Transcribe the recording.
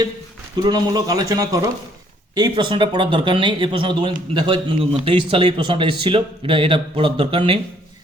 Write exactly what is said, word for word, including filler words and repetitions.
তুলনামূলক আলোচনা করো। এই প্রশ্নটা পড়ার দরকার নেই। এই প্রশ্নটা তুমি দেখো, তেইশ সালে এই প্রশ্নটা এসেছিল, এটা এটা পড়ার দরকার নেই।